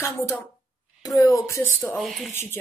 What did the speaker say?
Kámo, tam projelo přes 100 aut určitě.